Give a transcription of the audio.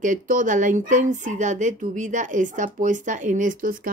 Que toda la intensidad de tu vida está puesta en estos